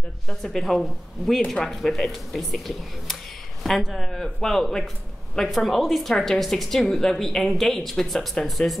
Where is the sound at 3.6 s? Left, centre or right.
Centre.